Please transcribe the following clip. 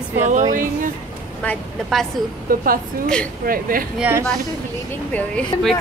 Following the Pasu. The Pasu right there. Yeah, the Pasu is leading the way.